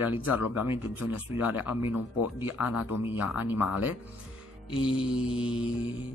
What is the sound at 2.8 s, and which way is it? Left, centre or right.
Speech, left.